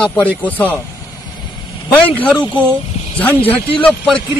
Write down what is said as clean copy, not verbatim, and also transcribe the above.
परेको छ। बैंकहरूको झन्झटिलो प्रक्रिया।